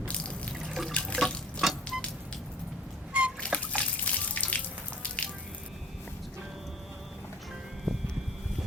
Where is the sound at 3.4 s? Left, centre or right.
Centre.